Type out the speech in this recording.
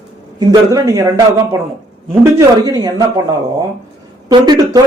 இந்த இடத்துல நீங்க ரெண்டாவது தான் பண்ணணும். முடிஞ்ச வரைக்கும் நீங்க என்ன பண்ணாலும் 20 to